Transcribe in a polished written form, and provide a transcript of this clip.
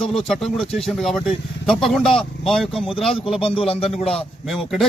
చట్టం కూడా చేసిండ్రు. కాబట్టి తప్పకుండా మా యొక్క ముదిరాజు కుల బంధువులందరినీ కూడా మేము ఒకటే.